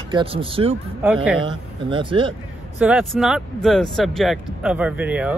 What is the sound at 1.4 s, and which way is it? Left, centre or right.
Speech, centre.